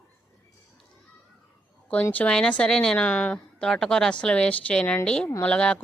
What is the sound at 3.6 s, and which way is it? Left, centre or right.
A woman's voice, centre.